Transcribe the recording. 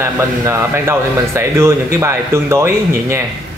Mình ban đầu thì mình sẽ đưa những cái bài tương đối nhẹ nhàng.